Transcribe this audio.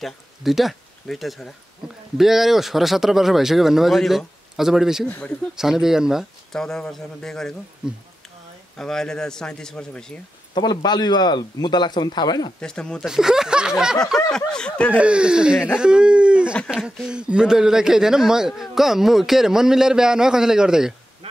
दुईटा? दुईटा छोरा। बिहे गरेको 16-17 वर्ष भइसक्यो भन्नुभयो दिदीले। अझ बढी भइसक्यो? सानो बिहे गर्नुभयो? 14 वर्षमा बिहे गरेको, अब अहिले त 37 वर्ष भइसक्यो। तपाईँलाई बालविवाह मुद्दा लाग्छ भने थाहा भएन? त्यस्तो मुद्दा त्यो बेला त्यस्तो थिएन। मुद्दा केही थिएन। के अरे मन मिलेर बिहा गर्नुभयो, कसैले गर्दै?